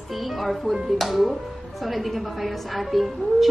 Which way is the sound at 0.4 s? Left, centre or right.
Centre.